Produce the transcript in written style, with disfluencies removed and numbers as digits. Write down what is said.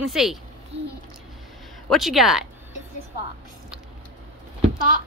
See. What you got? It's this box. Box.